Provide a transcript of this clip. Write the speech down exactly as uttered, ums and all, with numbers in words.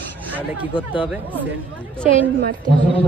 তাহলে কি করতে হবে? সেন্ট। সেন্ট মারতে হবে।